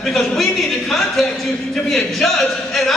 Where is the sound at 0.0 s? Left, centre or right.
Centre.